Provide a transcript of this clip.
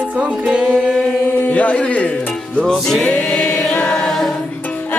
Concreet. Jao, ederein. Door zere.